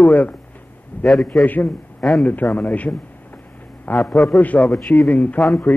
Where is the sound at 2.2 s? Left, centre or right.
Left.